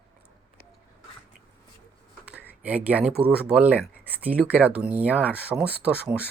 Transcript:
এক জ্ঞানী পুরুষ বললেন, স্ত্রীলোকেরা দুনিয়ার সমস্ত সমস্যা।